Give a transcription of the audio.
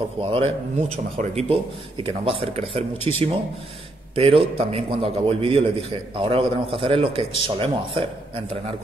Jugadores, mucho mejor equipo y que nos va a hacer crecer muchísimo. Pero también cuando acabó el vídeo les dije: ahora lo que tenemos que hacer es lo que solemos hacer, entrenar.